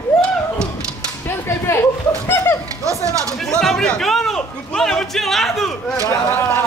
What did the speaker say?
Quero ficar em pé. Nossa, Renato, não pula Você tá brincando? Mano, é muito gelado!